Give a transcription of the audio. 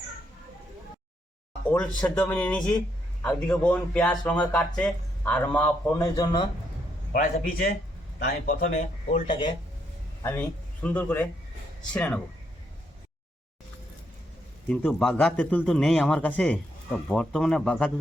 ওল সেদ্ধ আমি নিয়ে নিয়েছি। আর ওইদিকে বোন পেঁয়াজ লঙ্কা কাটছে, আর মা ফোড়নের জন্য কড়াই চাপিয়েছে। তা আমি প্রথমে ওলটাকে আমি সুন্দর করে ছিঁড়ে নেব। কিন্তু বাঘা তেঁতুল তো নেই আমার কাছে, তো বর্তমানে বাঘা তেঁতুল।